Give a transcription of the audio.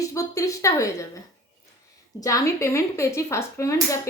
32টা হয়ে যাবে। যা আমি পেমেন্ট পেয়েছি, ফার্স্ট পেমেন্ট যা।